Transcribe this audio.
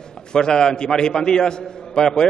Fuerza Antimaras y Pandillas, para poder